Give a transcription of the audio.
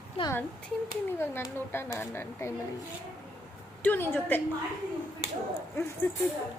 ನಾನು ತಿಂತೀನಿ ಇವಾಗ ನನ್ನ ಊಟ, ನಾನು ನನ್ನ ಟೈಮಲ್ಲಿ. ನಿನ್ನ ಜೊತೆ.